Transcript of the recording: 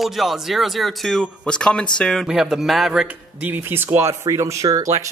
Told y'all 002 was coming soon. We have the Maverick DBP Squad Freedom shirt. Collection.